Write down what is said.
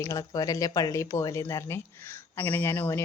കാര്യങ്ങളൊക്കെ ഓരല്ലേ പള്ളിയിൽ പോകലെന്ന് പറഞ്ഞ്. അങ്ങനെ ഞാൻ ഓന്.